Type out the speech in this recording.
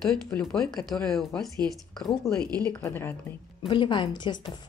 То есть в любой, которая у вас есть, в круглой или квадратной. Выливаем тесто в